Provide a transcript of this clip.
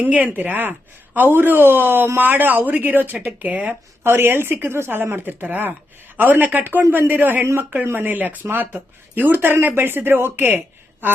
ಹೆಂಗೆ ಅಂತೀರಾ? ಅವರು ಮಾಡೋ ಅವ್ರಿಗಿರೋ ಚಟಕ್ಕೆ ಅವ್ರು ಎಲ್ಲಿ ಸಿಕ್ಕಿದ್ರು ಸಾಲ ಮಾಡ್ತಿರ್ತಾರ. ಅವ್ರನ್ನ ಕಟ್ಕೊಂಡ್ ಬಂದಿರೋ ಹೆಣ್ಮಕ್ಳ ಮನೇಲಿ ಅಕಸ್ಮಾತ್ ಇವ್ರ ತರನೇ ಬೆಳೆಸಿದ್ರೆ ಓಕೆ.